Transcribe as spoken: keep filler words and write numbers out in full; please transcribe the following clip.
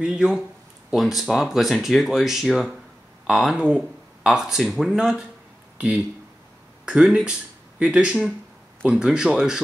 Video. Und zwar präsentiere ich euch hier Anno achtzehnhundert, die Königs Edition, und wünsche euch